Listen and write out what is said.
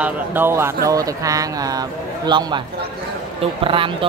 ដូបាទដូទៅខាងឡុងបាទទូ5។